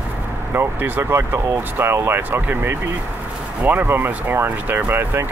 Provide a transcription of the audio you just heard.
Nope, these look like the old style lights. Okay, maybe one of them is orange there, but I think